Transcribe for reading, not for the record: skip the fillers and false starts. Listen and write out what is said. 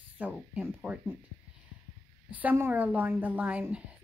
So important. Somewhere along the line,